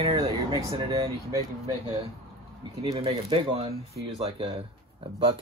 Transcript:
That you're mixing it in, you can even make a big one if you use like a bucket.